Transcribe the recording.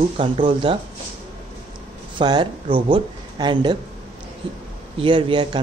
To control the fire robot, and here we are.